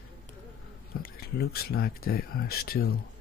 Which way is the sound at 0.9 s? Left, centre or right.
Left.